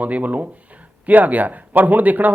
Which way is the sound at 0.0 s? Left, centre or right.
Right.